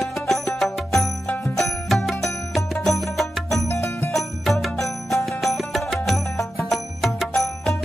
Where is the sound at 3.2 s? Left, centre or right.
Left.